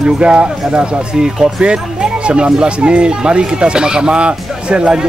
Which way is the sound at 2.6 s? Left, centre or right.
Right.